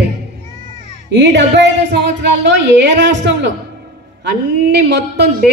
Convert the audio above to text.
ఈ 75 సంవత్సరాల్లో ఏ రాష్ట్రంలో అన్ని మొత్తం.